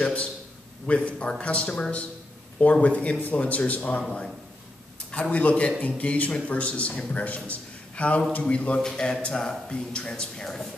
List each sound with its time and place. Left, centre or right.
0.0 s a man's voice: left
5.3 s a man's voice: left
8.8 s speech: centre